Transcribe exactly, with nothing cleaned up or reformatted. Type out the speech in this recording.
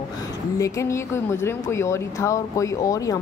लेकिन ये कोई मुजरिम कोई और ही था और कोई और ही।